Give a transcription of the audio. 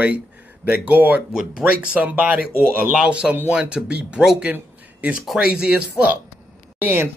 That God would break somebody or allow someone to be broken is crazy as fuck. Then